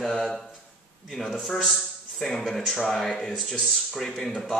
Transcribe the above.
You know, the first thing I'm going to try is just scraping the bottom.